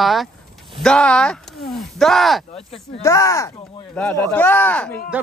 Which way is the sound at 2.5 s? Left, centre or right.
Centre.